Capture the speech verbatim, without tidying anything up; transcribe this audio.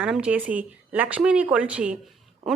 స్నానం చేసి లక్ష్మిని కొలిచి.